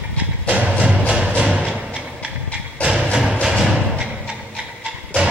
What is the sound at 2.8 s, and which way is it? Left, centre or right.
Music, centre.